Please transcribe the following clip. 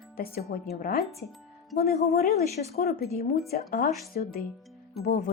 Та сьогодні вранці вони говорили, що скоро підіймуться аж сюди, бо.